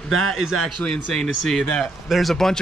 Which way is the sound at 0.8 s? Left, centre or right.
Left.